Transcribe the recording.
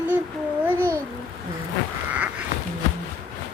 പോരില്ല.